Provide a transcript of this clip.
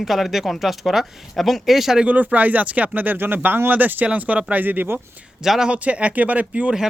Colour দিয়ে contrast করা। এবং এই শাড়িগুলোর প্রাইস আজকে আপনাদের জন্য বাংলাদেশ চ্যালেঞ্জ করা প্রাইসে দিব। যারা হচ্ছে একেবারে পিওর হ্যান্ড।